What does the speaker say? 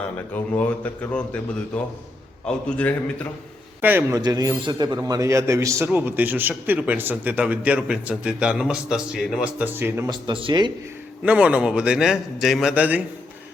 અને ઘઉંનું વાવેતર કરવાનું તે બધું તો આવતું જ રહે મિત્રો. કાયમનો જે નિયમ છે તે પ્રમાણે યા દેવી સર્વભૂતેષુ શક્તિરૂપેણ સંસ્થિતા, વિદ્યારૂપેણ સંસ્થિતા, નમસ્તસ્યૈ નમસ્તસ્યૈ નમસ્તસ્યૈ નમો નમો. બધાને જય માતાજી.